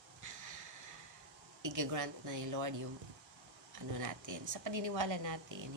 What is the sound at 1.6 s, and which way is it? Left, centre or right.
Speech, right.